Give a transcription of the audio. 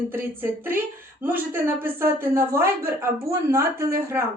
33. Можете написати на Viber або на Telegram.